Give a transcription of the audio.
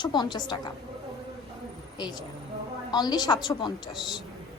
50 টাকা। এই যে অনলি 750।